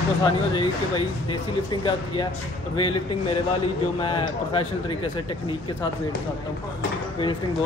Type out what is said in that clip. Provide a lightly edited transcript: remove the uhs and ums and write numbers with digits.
आसानी हो जाएगी कि भाई देसी लिफ्टिंग क्या होती है और वेट लिफ्टिंग मेरे वाली जो मैं प्रोफेशनल तरीके से टेक्निक के साथ वेट उठाता हूँ, वेट लिफ्टिंग वो।